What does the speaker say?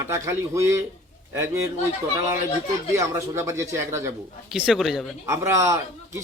কাটাখালি হয়ে একবার ওই টোটালালের ভিতর দিয়ে আমরা সোজা বাড়ি যাচ্ছি, এগরা যাবো। কিসে করে যাবেন? আমরা কি?